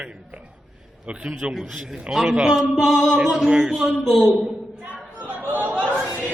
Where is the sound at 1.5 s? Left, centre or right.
Centre.